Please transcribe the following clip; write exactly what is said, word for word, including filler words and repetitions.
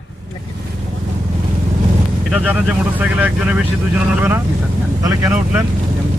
এটা জানেন যে মোটরসাইকেলে একজনের বেশি দুজন উঠবে না, তাহলে কেন উঠলেন?